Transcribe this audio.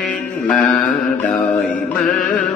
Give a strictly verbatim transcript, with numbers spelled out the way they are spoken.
Là đời ma.